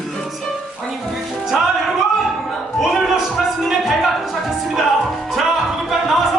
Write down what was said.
아니 왜? 자, 여러분! 오늘도 시카스님의 배가 도착했습니다. 자, 구독관 나와서.